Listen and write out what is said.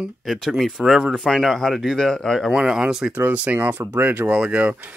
It took me forever to find out how to do that. I want to honestly throw this thing off a bridge a while ago.